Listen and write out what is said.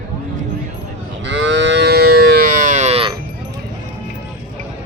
(no speech)